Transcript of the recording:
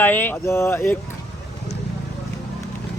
आहे. आज एक.